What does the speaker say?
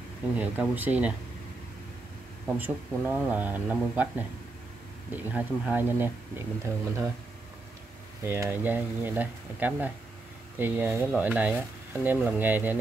Thương hiệu Kabushi nè, công suất của nó là 50W nè, điện 220 nha anh em, điện bình thường mình thôi. Thì dây đây, cắm đây. Thì cái loại này á, anh em làm nghề thì anh.